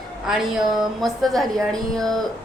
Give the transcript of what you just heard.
आणि मस्त झाली आणि.